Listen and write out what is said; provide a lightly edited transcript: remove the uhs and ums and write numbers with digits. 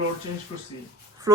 Floor change করছি।